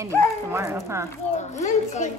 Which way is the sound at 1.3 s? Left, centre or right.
Left.